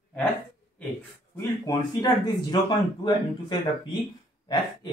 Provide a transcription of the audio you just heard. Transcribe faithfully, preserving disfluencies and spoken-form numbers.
as x. We will consider this zero point two, I mean to say the P, as x.